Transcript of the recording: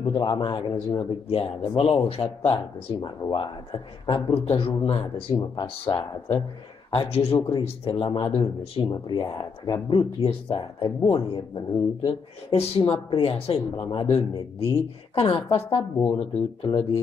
La macchina siamo pigliata, veloce a tardi siamo arrivati, una brutta giornata siamo passata, a Gesù Cristo e la Madonna siamo priati, che brutto è stato e buono è venuto, e siamo a pregare sempre la Madonna e Dio, che ne fa sta buono tutte le dì.